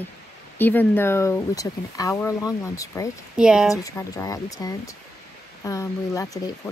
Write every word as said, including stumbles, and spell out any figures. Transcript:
Even though we took an hour-long lunch break. Yeah. Because we tried to dry out the tent. Um, we left at eight forty.